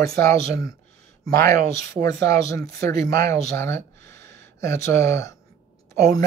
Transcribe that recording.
4,000 miles, 4,030 miles on it. It's a 09.